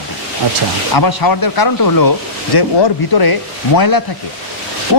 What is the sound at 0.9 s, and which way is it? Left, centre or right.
Speech, left.